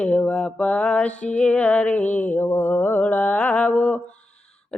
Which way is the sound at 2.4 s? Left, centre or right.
Left.